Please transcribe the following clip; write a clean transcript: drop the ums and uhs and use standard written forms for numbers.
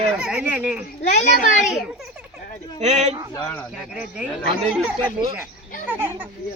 લઈ લે ને. લઈ લે મારી. એ. ઠેકડે જઈ.